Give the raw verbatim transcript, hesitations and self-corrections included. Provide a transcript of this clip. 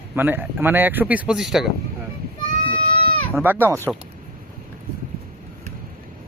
মানে মানে একশো পিস পঁচিশ টাকা। হ্যাঁ। মানে বাগদা মাছ সব।